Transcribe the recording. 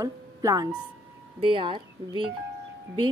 Plants. They are big, big.